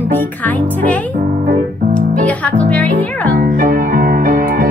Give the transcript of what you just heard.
Be kind today. Be a Huckleberry hero.